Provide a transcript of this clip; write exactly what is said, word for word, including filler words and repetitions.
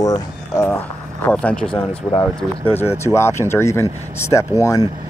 Or uh, carfentrazone is what I would do. Those are the two options, or even step one.